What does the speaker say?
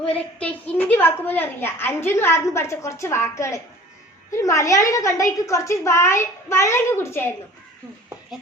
ഒരൊറ്റ ഹിന്ദി വാക്ക് പോലും അറിയില്ല. അഞ്ചിന്നും ആറിനും പഠിച്ച കുറച്ച് വാക്കുകൾ. ഒരു മലയാളിനെ കണ്ടാ എനിക്ക് കുറച്ച് വെള്ളം കുടിച്ചായിരുന്നു.